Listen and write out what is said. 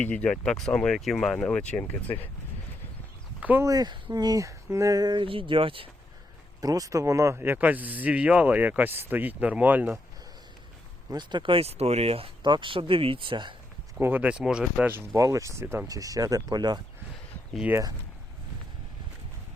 Їдять так само, як і в мене, личинки цих. Коли ні, не їдять. Просто вона якась зів'яла, якась стоїть нормально. Ось така історія. Так що дивіться, в кого десь може теж в балочці там чи ще де поля є.